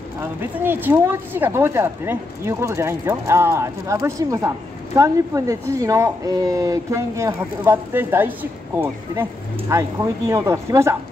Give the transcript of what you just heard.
別に地方自治がどうちゃらってね、いうことじゃないんですよ。ちょっと朝日新聞さん、30分で知事の、権限を奪って大執行ってね、はい、コミュニティノートがつきました。